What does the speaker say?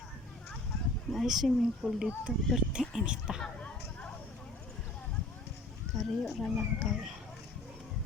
May swimming pool dito, perting inita. Kariyo ra lang kay.